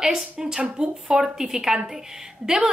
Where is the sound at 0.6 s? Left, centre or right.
Right.